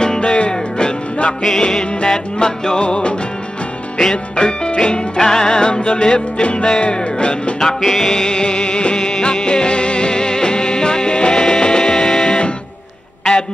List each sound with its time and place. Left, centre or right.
0.0 s music: left
1.6 s music: left
2.8 s music: left
4.0 s music: left
7.6 s music: centre